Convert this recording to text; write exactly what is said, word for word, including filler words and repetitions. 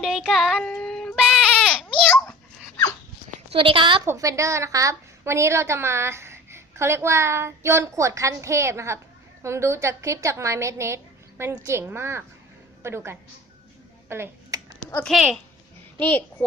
ด้วยกันแบะเมียว สวัสดีครับ ผมเฟนเดอร์นะครับ วันนี้เราจะมา เขาเรียกว่าโยนขวดขั้นเทพนะครับ ผมดูจากคลิปจาก My m a d Net มันเจ๋งมาก ไปดูกัน ไปเลย โอเค นี่ขวด